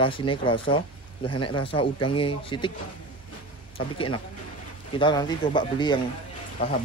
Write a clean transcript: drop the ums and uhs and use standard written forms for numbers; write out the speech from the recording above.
Rasine kroso, udah enak rasa udangnya sitik. Tapi ki enak. Kita nanti coba beli yang rasa.